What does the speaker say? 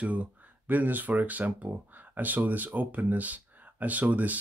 To Vilnius, for example, I saw this openness, I saw this.